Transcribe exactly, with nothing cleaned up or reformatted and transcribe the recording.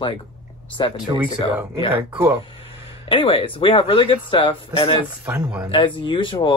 Like seven days Two weeks ago. ago. Okay, Yeah. cool. Anyways, we have really good stuff. and This is a as fun one. As usual,